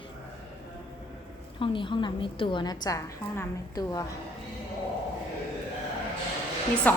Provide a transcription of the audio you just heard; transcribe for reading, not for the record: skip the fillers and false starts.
ห้องนี้ห้องน้ำในตัวนะจ๊ะ ห้องน้ำในตัว มีสอง